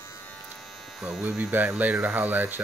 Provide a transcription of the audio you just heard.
But we'll be back later to holla at